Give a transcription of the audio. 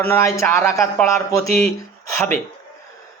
বর্ণনায় 4 রাকাত পড়ার প্রতি হবে।